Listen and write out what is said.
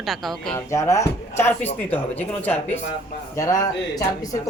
টাকা, ওকে। আর যারা 4 পিস নিতে হবে, যে কোনো 4 পিস, যারা 4 পিসের।